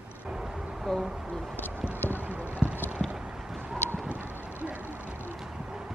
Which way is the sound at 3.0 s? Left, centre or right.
Centre.